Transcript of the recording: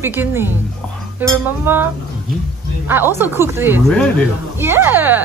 Beginning. You remember? I also cooked it. Really? Yeah.